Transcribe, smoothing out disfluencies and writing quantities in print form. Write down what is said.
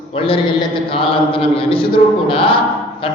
ಒಳ್ಳೆಯರಿಗೆ ಎಲ್ಲೆತ್ತ ಕಾಲ ಅಂತ ನಮಗೆ ಅನಿಸಿದ್ರೂ ಕೂಡ.